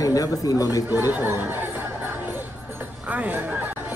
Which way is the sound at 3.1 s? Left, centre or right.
Right.